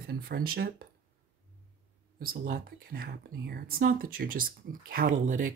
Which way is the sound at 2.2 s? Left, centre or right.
Right.